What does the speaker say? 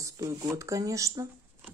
Год, конечно.